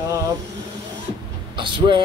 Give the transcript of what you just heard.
I swear.